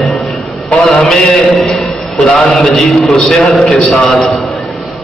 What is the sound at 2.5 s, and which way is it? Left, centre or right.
A man's voice, centre.